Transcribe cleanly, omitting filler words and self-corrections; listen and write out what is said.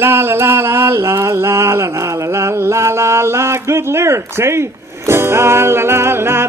La la la la la la la la la la la la la. Good lyrics, eh? La la la la.